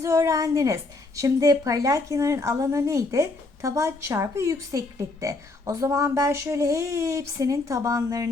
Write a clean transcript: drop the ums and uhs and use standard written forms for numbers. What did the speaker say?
Öğrendiniz. Şimdi paralel kenarın alanı neydi? Taban çarpı yükseklikti. O zaman ben şöyle hepsinin tabanlarını